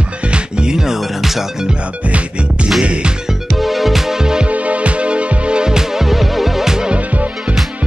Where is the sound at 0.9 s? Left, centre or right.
Centre.